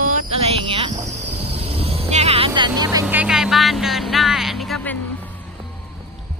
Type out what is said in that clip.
ถอะไรอย่างเงี้ย เนี่ยค่ะแต่นี่เป็นใกล้ๆบ้านเดินได้ อันนี้ก็เป็น